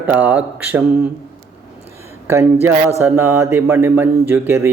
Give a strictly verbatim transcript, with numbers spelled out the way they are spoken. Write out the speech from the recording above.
కటాక్షం కంజాసనాదిమణిమంజుకిరీ.